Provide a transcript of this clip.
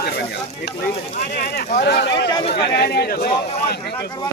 કરવાની.